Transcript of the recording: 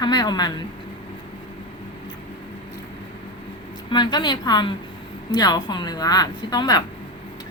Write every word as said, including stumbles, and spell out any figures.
ถ้าไม่เอามัน มันก็มีความเหนียวของเนื้อที่ต้องแบบ